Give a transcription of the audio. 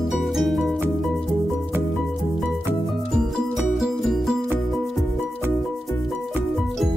(no speech)